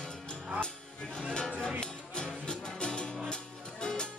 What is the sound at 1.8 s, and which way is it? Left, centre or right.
Music, left.